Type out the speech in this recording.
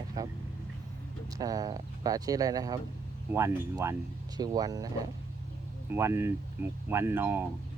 ครับ ป่าชื่ออะไรนะครับ วันวัน ชื่อวันนะฮะ วันวันนอ.